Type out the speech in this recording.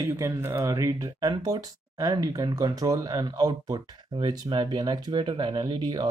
You can read inputs and you can control an output, which might be an actuator, an LED,